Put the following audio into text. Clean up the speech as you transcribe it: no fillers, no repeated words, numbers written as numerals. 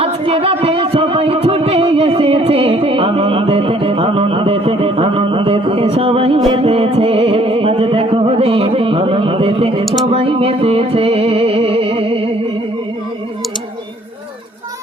আজকে রাতে সবাই ছুটে এসেছে, আনন্দেতে আনন্দেতে আনন্দেতে সবাই মেতেছে। আজ দেখো রে আনন্দেতে সবাই মেতেছে।